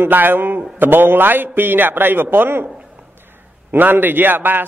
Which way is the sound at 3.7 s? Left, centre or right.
Right.